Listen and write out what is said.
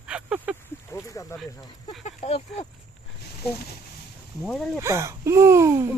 고비 간다면서. 없어. 뭐 달렸다. 어머.